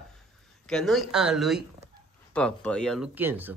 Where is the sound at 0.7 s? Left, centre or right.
Centre.